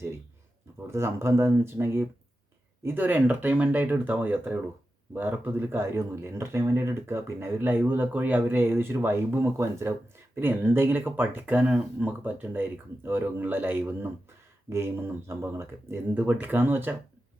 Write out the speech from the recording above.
ശരി. അപ്പോൾ ഇവിടുത്തെ സംഭവം എന്താണെന്ന് വെച്ചിട്ടുണ്ടെങ്കിൽ ഇതൊരു എന്റർടൈൻമെൻറ്റായിട്ട് എടുത്താൽ മതി, അത്രയേ ഉള്ളൂ. വേറെ ഇപ്പോൾ ഇതിൽ കാര്യമൊന്നുമില്ല. എന്റർടൈൻമെൻറ്റായിട്ട് എടുക്കുക. പിന്നെ അവർ ലൈവ് ഇതൊക്കെ വഴി അവർ ഏകദേശം ഒരു വൈബും ഒക്കെ മനസ്സിലാവും. പിന്നെ എന്തെങ്കിലുമൊക്കെ പഠിക്കാൻ നമുക്ക് പറ്റുന്നുണ്ടായിരിക്കും ഓരോന്നുള്ള ലൈവിൽ നിന്നും ഗെയിമിൽ നിന്നും സംഭവങ്ങളൊക്കെ. എന്ത് പഠിക്കാമെന്ന് വെച്ചാൽ.